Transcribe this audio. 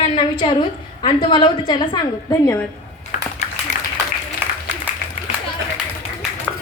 यांना विचारूच आणि तुम्हाला उद्याच्याला सांगू. धन्यवाद.